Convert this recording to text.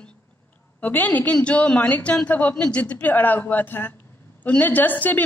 Okay, लेकिन जो मानिकचंद था वो अपने जिद पे अड़ा हुआ था। उसने जज से भी